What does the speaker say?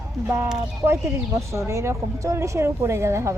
বা 35 বছর এরকম, 40-এর উপরে গেলে হবে।